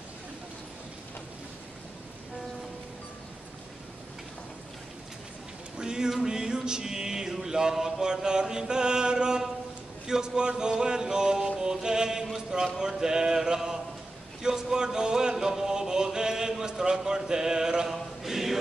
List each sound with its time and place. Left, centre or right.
5.8 s a sound: centre
6.1 s music: centre
7.3 s chant: centre
10.0 s music: centre
18.2 s mantra: centre